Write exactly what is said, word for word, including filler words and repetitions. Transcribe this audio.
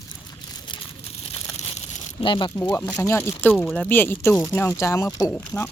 ได้บักบัวบักกะยอดอีตู่แล้วเบี้ยอีตู่พี่น้องจ้าเมื่อปลูกเนาะ